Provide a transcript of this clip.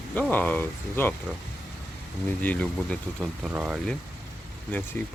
Да, завтра. В неділю буде тут ралі на цій.